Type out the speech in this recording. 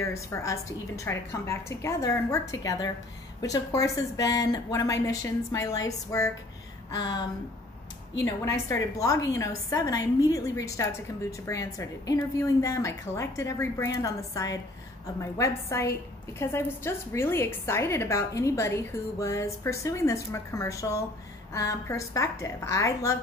For us to even try to come back together and work together, which of course has been one of my missions, my life's work. You know, when I started blogging in 07, I immediately reached out to Kombucha Brands, started interviewing them. I collected every brand on the side of my website because I was just really excited about anybody who was pursuing this from a commercial perspective. I love